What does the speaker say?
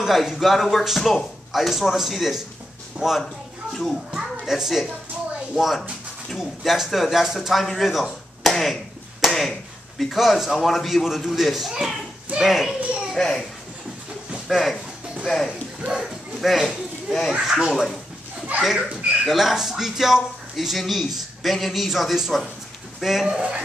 Guys, you gotta work slow. I just wanna see this. 1, 2, that's it. 1, 2. That's the time and rhythm. Bang, bang. Because I wanna be able to do this. Bang, bang, bang, bang, bang, bang. Slow like. Okay? The last detail is your knees. Bend your knees on this one. Bend.